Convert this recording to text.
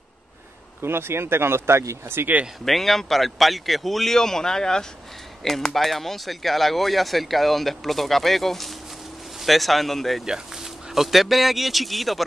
Que uno siente cuando está aquí. Así que vengan para el Parque Julio Monagas en Bayamón, cerca de La Goya, cerca de donde explotó Capeco. Ustedes saben dónde es ya. Ustedes vienen aquí de chiquito, pero